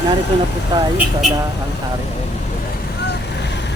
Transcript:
Narito na po tayo sa Daang Hari. Ayan po.